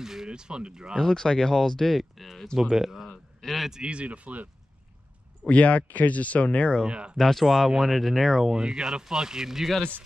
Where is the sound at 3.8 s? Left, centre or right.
Right.